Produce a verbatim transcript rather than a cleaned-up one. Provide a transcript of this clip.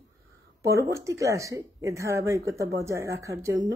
পরবর্তী ক্লাসে এর ধারাবাহিকতা বজায় রাখার জন্য।